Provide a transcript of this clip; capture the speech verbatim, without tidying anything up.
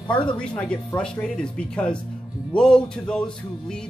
Part of the reason I get frustrated is because woe to those who lead.